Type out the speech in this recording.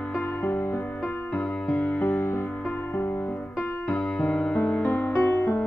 (no speech)